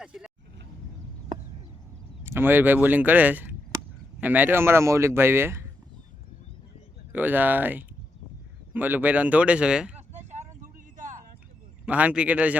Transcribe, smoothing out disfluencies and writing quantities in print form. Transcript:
મયુરભાઈ bowling કરે છે. એ માર્યો અમારા મૌલિકભાઈ. કેવો જાય મૌલિકભાઈ, રન થોડે છે હવે. મહાન ક્રિકેટર છે.